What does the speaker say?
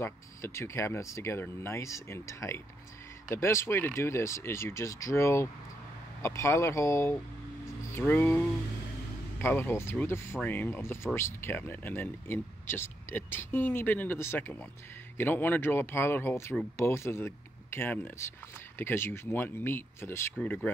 Suck the two cabinets together nice and tight. The best way to do this is you just drill a pilot hole through the frame of the first cabinet and then in just a teeny bit into the second one. You don't want to drill a pilot hole through both of the cabinets because you want meat for the screw to grab.